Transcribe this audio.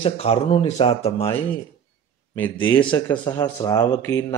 කරුණු නිසා තමයි මේ දේශක සහ ශ්‍රාවකයින්.